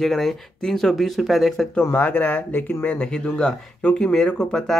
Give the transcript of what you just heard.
नहीं। 320 रुपया देख सकते हो मांग रहा है, लेकिन मैं नहीं दूंगा क्योंकि मेरे को पता।